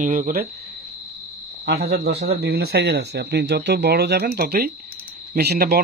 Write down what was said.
এইভাবে করে 8000 10,000 বিভিন্ন সাইজের আছে। আপনি যত বড় যাবেন ততই মেশিনটা বড়।